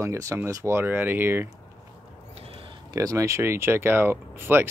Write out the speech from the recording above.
And get some of this water out of here. Guys, make sure you check out Flex.